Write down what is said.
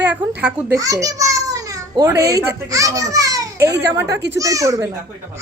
এখন ঠাকুর দেখতে। ওর এই জামাটা কিছুতেই পরবে না।